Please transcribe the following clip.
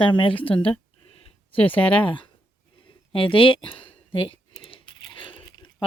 మెరుస్తుందో చూసారా? ఇది.